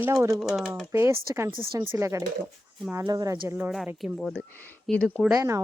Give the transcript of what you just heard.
ஒரு பேஸ்ட் கன்சிஸ்டன்சியில் கிடைக்கும் நம்ம ஆலோவேரா ஜெல்லோடு அரைக்கும் போது. இது கூட நான்.